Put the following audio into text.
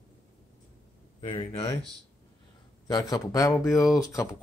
Very nice. Got a couple Batmobiles, couple